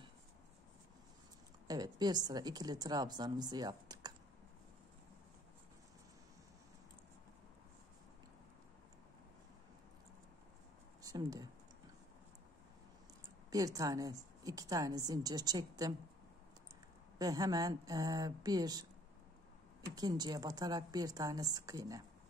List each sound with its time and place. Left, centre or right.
1.7 s a woman's voice: centre
11.0 s speech: centre
13.5 s a woman's voice: centre
17.2 s a woman's voice: centre
20.0 s a woman's voice: centre